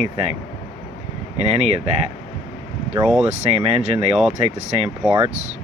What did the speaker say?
Anything in any of that. They're all the same engine. They all take the same parts.